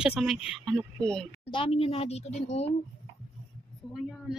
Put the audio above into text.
Siya sa may ano ko. Ang dami niya na dito din, oh. So, ayan.